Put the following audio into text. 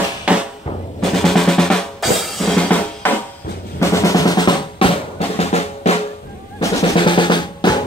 (no speech)